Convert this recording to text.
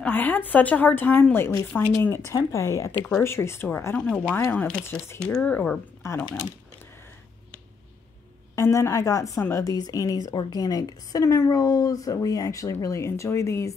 I had such a hard time lately finding tempeh at the grocery store. I don't know why. I don't know if it's just here or I don't know. And then I got some of these Annie's Organic Cinnamon Rolls. We actually really enjoy these.